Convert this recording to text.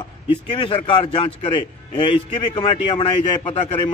इसकी भी सरकार जांच करे, इसकी भी कमेटियां बनाई जाए, पता करे।